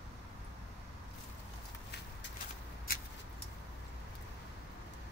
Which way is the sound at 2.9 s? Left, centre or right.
Left.